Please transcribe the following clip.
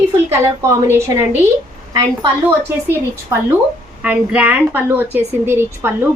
Beautiful colour combination అండి. And పళ్ళు వచ్చేసి రిచ్ పళ్ళు అండ్ గ్రాండ్ పళ్ళు వచ్చేసింది, రిచ్ పళ్ళు.